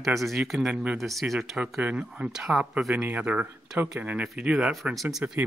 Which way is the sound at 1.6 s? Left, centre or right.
Centre.